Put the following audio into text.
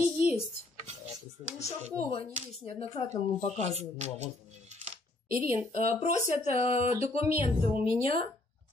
Есть. У Ушакова они есть, неоднократно мы показывали. Ну, а можно? Ирин, просят документы у меня.